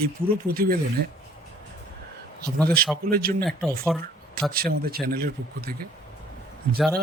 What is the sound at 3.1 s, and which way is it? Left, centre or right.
Speech, right.